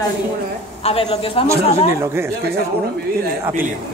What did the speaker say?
A ver, lo que os vamos a dar... No sé ni lo que es, que es un peeling. Ah, peeling.